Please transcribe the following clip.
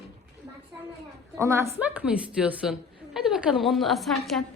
Baksana yaptım. Onu asmak mı istiyorsun? Hadi bakalım onu asarken.